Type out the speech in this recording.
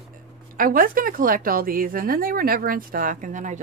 I was going to collect all these, and then they were never in stock, and then I